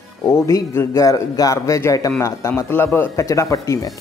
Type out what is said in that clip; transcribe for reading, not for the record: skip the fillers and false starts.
वो भी garbage item में आता है, मतलब कचरा पट्टी में।